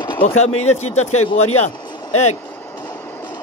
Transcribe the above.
Oo kaa meydadkii dadkaygu waryaa eeg.